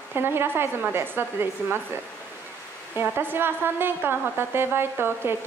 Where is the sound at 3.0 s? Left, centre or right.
Right.